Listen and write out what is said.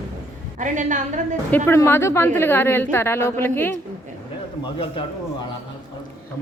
అరే నిన్న అందరం ఇప్పుడు మధు పంతులు గారు వెళ్తారా లోపలికి? మధు వెళ్తాడు.